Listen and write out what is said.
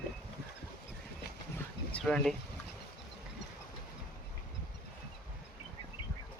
చూడండి.